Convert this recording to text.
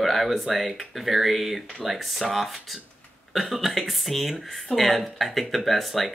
I was like very like soft like scene, and I think the best like